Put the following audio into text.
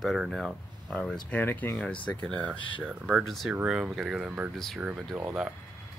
Better now. I was panicking. I was thinking, oh shit, emergency room. We got to go to the emergency room and do all that.